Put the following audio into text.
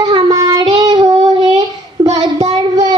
हमारे हो हे। दर्व।